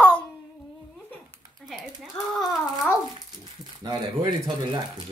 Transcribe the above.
Okay, open it. Oh. No, they've already told the lack.